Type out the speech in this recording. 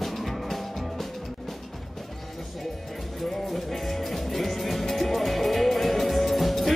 Dinosaur listening to my voice.